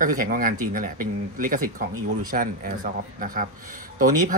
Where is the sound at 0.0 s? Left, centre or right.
Right.